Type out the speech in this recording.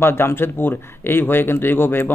জামশেদপুর এই হয়ে কিন্তু এগোবে। এবং